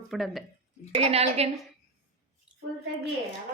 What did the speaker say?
ಬಿಡೋದೆ ನಾಲ್ಗೇನು. Full ತೆಗಿ.